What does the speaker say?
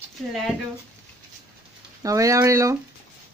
Claro. A ver, ábrelo.